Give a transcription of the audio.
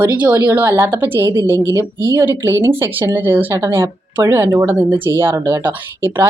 ഒരു ജോലികളും അല്ലാത്തപ്പോൾ ചെയ്തില്ലെങ്കിലും ഈ ഒരു ക്ലീനിങ് സെക്ഷനിൽ രഘുചേട്ടൻ എപ്പോഴും എന്റെ കൂടെ നിന്ന് ചെയ്യാറുണ്ട് കേട്ടോ. ഇപ്രാവശ്യം.